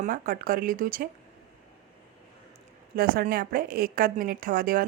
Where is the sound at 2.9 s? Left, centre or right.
Right.